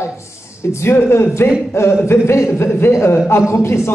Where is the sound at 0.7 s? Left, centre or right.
Left.